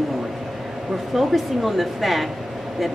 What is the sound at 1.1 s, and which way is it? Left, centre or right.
A woman's voice, centre.